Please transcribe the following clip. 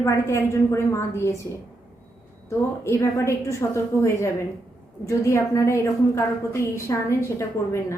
বাড়িতে একজন করে মা দিয়েছে। তো এই ব্যাপারে একটু সতর্ক হয়ে যাবেন। যদি আপনারা এরকম কারোর প্রতি ঈর্ষা আনেন সেটা করবেন না।